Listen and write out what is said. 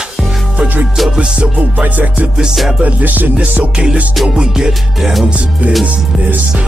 Frederick Douglass, civil rights activist, abolitionist. Okay, let's go and get down to business.